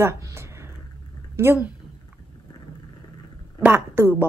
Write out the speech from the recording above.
Nhưng bạn từ bỏ.